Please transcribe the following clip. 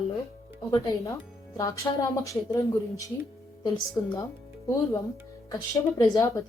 ఒకటైన ద్రాక్షారామ క్షేత్రం గురించి తెలుసుకుందాం. పూర్వం కశ్యప ప్రజాపతి.